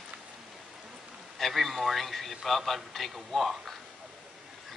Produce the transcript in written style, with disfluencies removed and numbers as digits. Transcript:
Every morning, Srila Prabhupada would take a walk.